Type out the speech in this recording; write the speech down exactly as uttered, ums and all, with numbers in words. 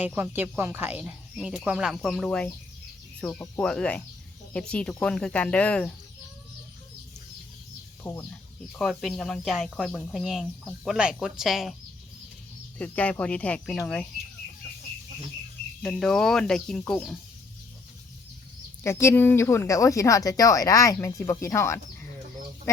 ความเจ็บความไข้นะมีแต่ความร่ำความรวย สู่ครอบครัวเอื้อย เอฟ ซี ทุกคนคือกันเด้อ พูนที่คอยเป็นกำลังใจคอยเบิ่งคอยแยงคอยกดไลค์กดแชร์ ถือใจพอดีแท็กพี่น้องเอ้ย โดนๆได้กินกุ้ง ก็กินอยู่พุ่นก็โอ้ยคิดฮอดจะจ่อยได้แม่นสิบ่คิดฮอด แม่นบ่